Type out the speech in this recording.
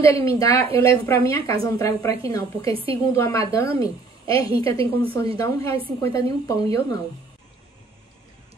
Ele me dá, eu levo pra minha casa, eu não trago pra aqui não. Porque segundo a madame, é rica, tem condições de dar R$1,50 em um pão, e eu não.